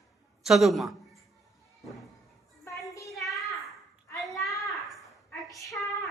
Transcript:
చదువుమా. బండిరా, అలా, అక్ష.